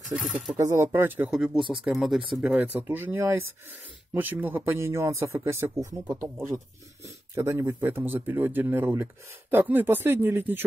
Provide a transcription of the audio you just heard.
Кстати, как показала практика, хоббибосовская модель собирается тоже не айс. Очень много по ней нюансов и косяков. Ну, потом, может, когда-нибудь поэтому запилю отдельный ролик. Так, ну и последний литничок.